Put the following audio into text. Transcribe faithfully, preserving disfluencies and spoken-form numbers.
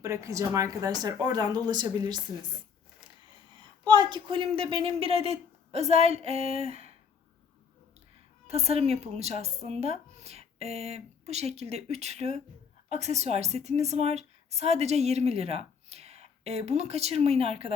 Bırakacağım arkadaşlar. Oradan da ulaşabilirsiniz. Bu ayki kolimde benim bir adet özel e, tasarım yapılmış aslında. E, bu şekilde üçlü aksesuar setimiz var. Sadece yirmi lira. E, bunu kaçırmayın arkadaşlar.